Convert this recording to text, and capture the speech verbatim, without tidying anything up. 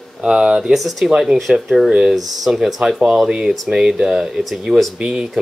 Uh, the S S T Lightning Shifter is something that's high quality. It's made, uh, it's a U S B